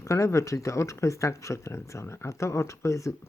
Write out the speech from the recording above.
Lewe, czyli to oczko jest tak przekręcone, a to oczko jest